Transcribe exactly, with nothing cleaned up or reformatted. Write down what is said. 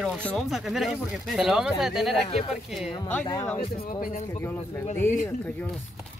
Pero se lo vamos a tener aquí porque pesa. Se lo vamos a detener aquí porque... Ay, no, la Que Dios los bendiga, que Dios los.